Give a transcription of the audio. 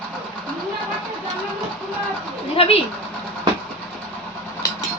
খাবি?